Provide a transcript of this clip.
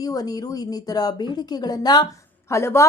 ಕುಡಿಯುವ ನೀರು ಇನ್ನಿತರ ಬೇಡಿಕೆಗಳನ್ನು ಹಲವಾರು.